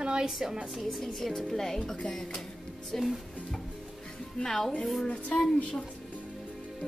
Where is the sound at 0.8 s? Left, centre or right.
Centre.